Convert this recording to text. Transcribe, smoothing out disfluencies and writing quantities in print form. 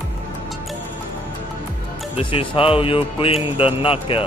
This is how you clean the nacelle.